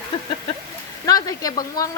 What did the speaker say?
นอกจากเก็บบักม่วง